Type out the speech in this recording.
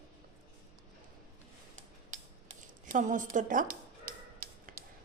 সমস্তটা।